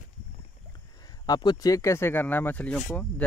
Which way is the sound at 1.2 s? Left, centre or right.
Left.